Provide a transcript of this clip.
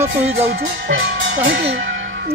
ହୋଇଯାଉଛୁ। କାହିଁକି?